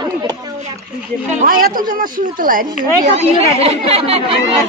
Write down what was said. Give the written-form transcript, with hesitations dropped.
हाँ, या तो जमा सूत ला रही।